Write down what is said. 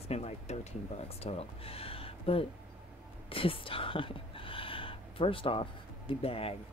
Spent like 13 bucks total. But this time, first off, the bag.